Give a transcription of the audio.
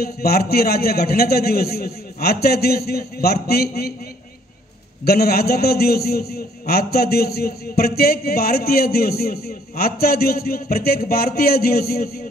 भारतीय राज्य घटनेचा दिवस, आजचा दिवस भारतीय गणराज्याचा दिवस, आजचा दिवस प्रत्येक भारतीय दिवस, आजचा दिवस प्रत्येक भारतीय दिवस.